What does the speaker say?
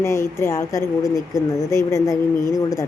ഇത്രയും ആൾക്കാർ കൂടി നിൽക്കുന്നത്. ഇവിടെ എന്താ ഈ മീൻ കൊണ്ട്.